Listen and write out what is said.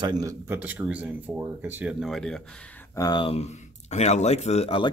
put the screws in for her because she had no idea. I mean, I like the